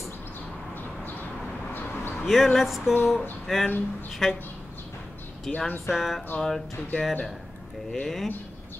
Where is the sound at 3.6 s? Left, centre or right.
Left.